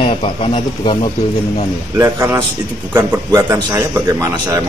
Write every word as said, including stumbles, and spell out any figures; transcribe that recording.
Ya Pak, karena itu bukan mobil jenengan ya. Lah, karena itu bukan perbuatan saya, bagaimana saya.